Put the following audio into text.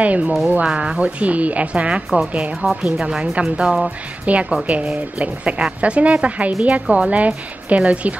係冇話好似上一個嘅呵片咁樣咁多呢一個嘅零食啊。首先呢，就係呢一個呢嘅類似。